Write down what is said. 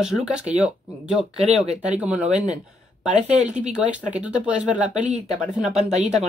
Lucas, que yo creo que tal y como lo venden, parece el típico extra que tú te puedes ver la peli y te aparece una pantallita con